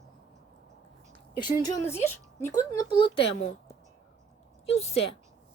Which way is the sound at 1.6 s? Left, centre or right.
Centre.